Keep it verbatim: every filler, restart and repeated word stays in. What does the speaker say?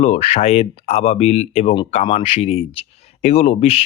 শাহেদ, আবাবিল এবং কামান সিরিজ। এগুলো বিশ্ব।